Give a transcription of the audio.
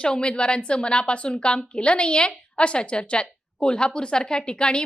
उमेदवारांचं मनापासून काम केलं नाहीये अशा चर्चा आहेत. कोल्हापूर सारख्या ठिकाणी.